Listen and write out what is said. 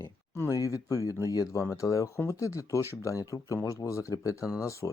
Ну і відповідно є два металеві хомути для того, щоб дані трубки можна було закріпити на насосі.